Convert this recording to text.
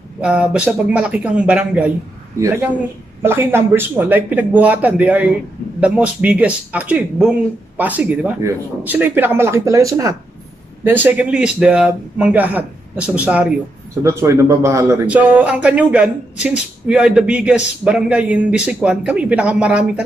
Basta pag malaki kang barangay, talagang malaki yung numbers mo. Like Pinagbuhatan, they are the most biggest. Actually, buong Pasig, eh, di ba? Yes. Sila yung pinakamalaki talaga sa lahat. Then secondly is the Manggahan, nasa Rosario. So that's why nababahala rin. So, ang Caniogan, since we are the biggest barangay in District 1, kami yung pinakamarami talaga.